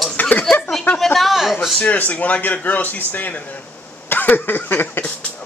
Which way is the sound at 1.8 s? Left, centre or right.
Left.